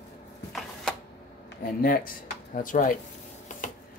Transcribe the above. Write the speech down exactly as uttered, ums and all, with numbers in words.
And next, that's right.